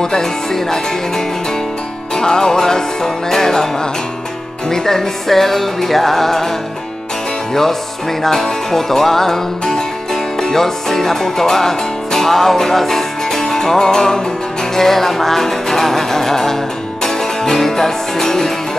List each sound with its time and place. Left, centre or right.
0.0 s music: centre
4.6 s music: centre
8.2 s music: centre